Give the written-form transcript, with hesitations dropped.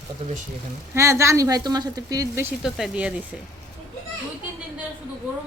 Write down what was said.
কত বেশি এখানে? হ্যাঁ জানি ভাই, তোমার সাথে পিরিত বেশি তো তাই দিয়ে দিছে। 2-3 দিন ধরে শুধু গরু।